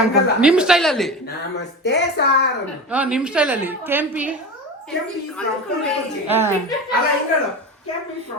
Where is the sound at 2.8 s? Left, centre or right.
Centre.